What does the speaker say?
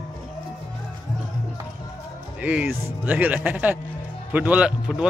इस देख रहे हैं फुटबॉल।